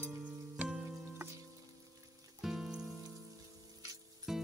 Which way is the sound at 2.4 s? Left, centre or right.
Centre.